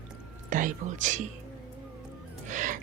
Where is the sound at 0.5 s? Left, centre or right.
Right.